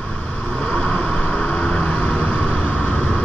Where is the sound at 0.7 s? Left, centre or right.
Centre.